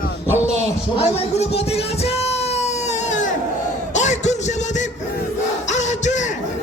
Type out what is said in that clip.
আল্লাহ। আরে ভাই, কোনো প্রতীক আছে? ওই কোন সে প্রতীক? আরো জোরে।